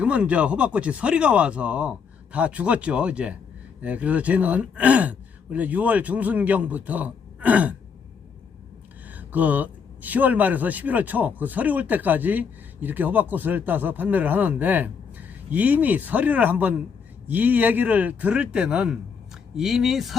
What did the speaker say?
지금은 저 호박꽃이 서리가 와서 다 죽었죠, 이제. 예, 그래서 저는 원래 6월 중순경부터 그 10월 말에서 11월 초 그 서리 올 때까지 이렇게 호박꽃을 따서 판매를 하는데, 이미 서리를 한번 이 얘기를 들을 때는 이미